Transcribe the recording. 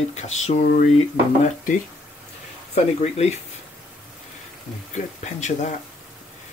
Kasoori methi, fenugreek leaf, and a good pinch of that.